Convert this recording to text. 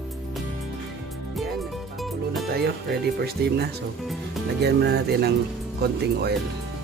Ayan, nagpakulo na tayo. Ready for steam na. So, lagyan muna natin ng konting oil.